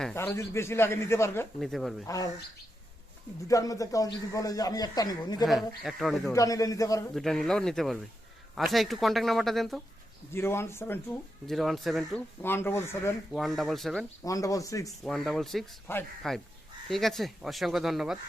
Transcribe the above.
কারো যদি বেশি লাগে নিতে পারবে। নিতে পারবে। আর দুটার মধ্যে কেউ যদি বলে যে আমি একটা নিবো, নিতে পারবে। একটাও নিতে দুটা নিলে নিতে পারবে। দুটা নিলেও নিতে পারবে। আচ্ছা, একটু কন্ট্যাক্ট নাম্বারটা দেন তো। 0172 0172 177 177 166 166 5। 5। ঠিক আছে, অসংখ্য ধন্যবাদ।